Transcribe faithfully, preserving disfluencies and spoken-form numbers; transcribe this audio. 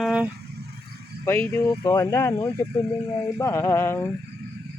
ไปดูก่อนด้านโน้นจะเป็นยังไงบ้าง